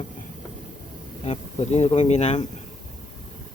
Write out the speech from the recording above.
ครับเปิดที่นี่ก็ไม่มีน้ำ